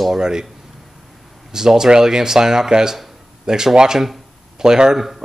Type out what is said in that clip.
Already. This is AlterReality Games signing out, guys. Thanks for watching. Play hard.